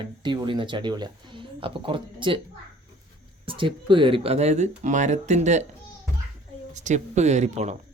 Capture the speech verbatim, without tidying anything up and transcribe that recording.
അടിപൊളി എന്ന് വെച്ചാൽ അടിപൊളിയാണ്. അപ്പോൾ കുറച്ച് സ്റ്റെപ്പ് കയറി, അതായത് മരത്തിന്റെ സ്റ്റെപ്പ് കയറി പോകണം.